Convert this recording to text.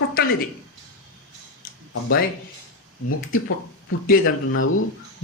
పుట్టనిది. అబ్బాయి ముక్తి పుట్టేది అంటున్నావు.